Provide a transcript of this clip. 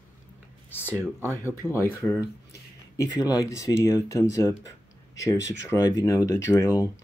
So I hope you like her. If you like this video, thumbs up, share, subscribe, you know the drill.